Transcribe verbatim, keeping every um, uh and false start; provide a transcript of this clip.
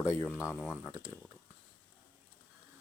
ఉన్నాను అన్నాడు దేవుడు.